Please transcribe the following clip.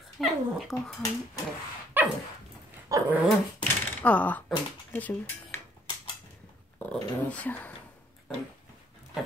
はい、ご飯。ああ、大丈夫。よいしょ。